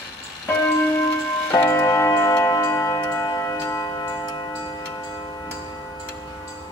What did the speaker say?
(no speech)